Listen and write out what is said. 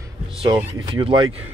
So if you'd like